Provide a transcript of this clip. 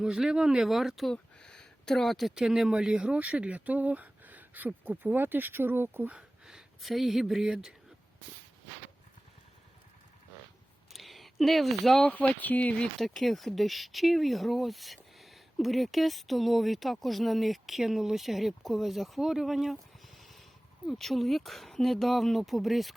Можливо, не варто тратити немалі гроші для того, щоб купувати щороку цей гібрид. Не в захваті від таких дощів і гроз. Буряки столові, також на них кинулося грибкове захворювання. Чоловік недавно побризкав.